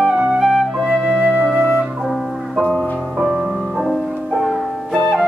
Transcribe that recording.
(no speech)